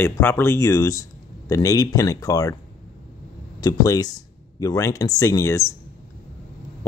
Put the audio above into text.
You properly use the Navy Pennant card to place your rank insignias.